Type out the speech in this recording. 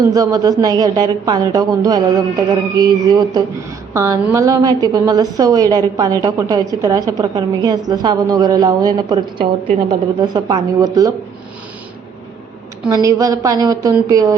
जमतच नाही घ्या, डायरेक्ट पाणी टाकून धुवायला जमतं, कारण की इझी होतं. आणि मला माहिती आहे, पण मला सवय डायरेक्ट पाणी टाकून ठेवायची. तर अशा प्रकारे मी गॅसला साबण वगैरे लावून आहे ना, परत त्याच्यावरती ना बदबद असं पाणी ओतलं आणि पाणी ओतून.